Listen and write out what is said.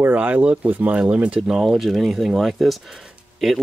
Where I look with my limited knowledge of anything like this, it